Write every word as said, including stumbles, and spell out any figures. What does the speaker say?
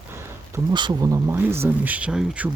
Тому що вона має заміщаючу.